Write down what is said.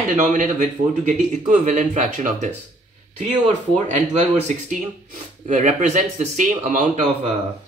Denominator with 4 to get the equivalent fraction of this. 3 over 4 and 12 over 16 represents the same amount of